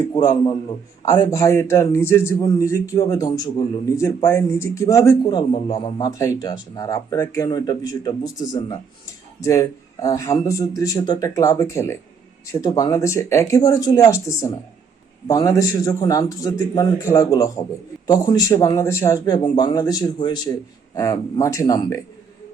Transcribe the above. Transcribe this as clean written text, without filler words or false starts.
Coral মারলো। আরে ভাই, এটা নিজের জীবন নিজে কিভাবে ধ্বংস করলো, নিজের পায়ে নিজে কিভাবে কোরাল মারলো, আমার মাথায় এটা আসে না। আর আপনারা কেন এটা বিষয়টা বুঝতেছেন না যে হামজা চৌধুরী সে তো একটা ক্লাবে খেলে, সে তো বাংলাদেশে একেবারে চলে আসতেছে না। বাংলাদেশের যখন আন্তর্জাতিক মানের খেলাগুলো হবে তখনই সে বাংলাদেশে আসবে এবং বাংলাদেশের হয়ে সে মাঠে নামবে।